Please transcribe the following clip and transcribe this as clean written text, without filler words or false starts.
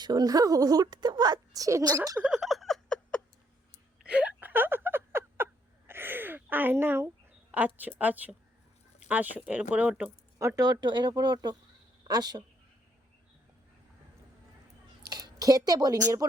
সোনা উঠতে পারছি না। আয় নাও, আচ্ছা আচ্ছা, আসো, এর উপরে ওঠো ওটো ওটো, এর উপরে ওঠো, আসো। খেতে বলিনি, এরপর।